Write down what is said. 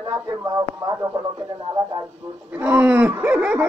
N'a tɛ maa dɔ kɔnɔ kɛnɛ na, Ala k'a jigin o tigi la.